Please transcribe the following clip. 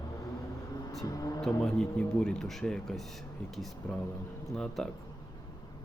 Ці то магнітні бурі, то ще якісь справи. Ну а так.